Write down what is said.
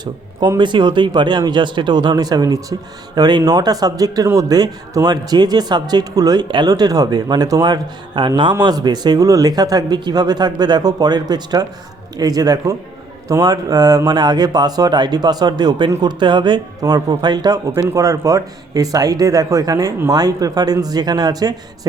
কম বেশি হতেই পারে, আমি জাস্ট এটা উদাহরণ হিসাবে নিচ্ছি। এবার এই 9টা সাবজেক্টের মধ্যে তোমার যে যে সাবজেক্টগুলোই অ্যালোটেড হবে, মানে তোমার নাম আসবে, সেগুলো লেখা থাকবে। কিভাবে থাকবে দেখো পরের পেজটা, এই যে দেখো তোমার মানে আগে password, ID password দিয়ে ওপেন করতে হবে তোমার প্রোফাইলটা। ওপেন করার পর এই সাইডে দেখো এখানে মাই প্রেফারেন্স যেখানে আছে।